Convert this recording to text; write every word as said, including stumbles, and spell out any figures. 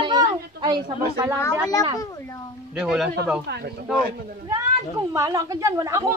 Ay, sabaw pala. Wala akong ulam. Hindi, walang sabaw. Yan, kung malang ka dyan, wala ako.